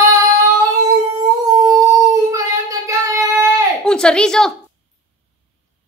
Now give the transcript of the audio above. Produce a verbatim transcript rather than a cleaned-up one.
Un sorriso?